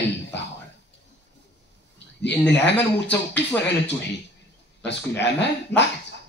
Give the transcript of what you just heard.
Parole. لأن العمل متوقف على التوحيد. Parce que العمل, l'acte.